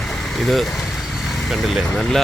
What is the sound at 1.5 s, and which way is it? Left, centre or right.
Speech, centre.